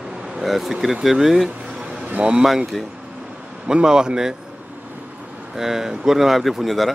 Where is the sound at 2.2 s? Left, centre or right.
Right.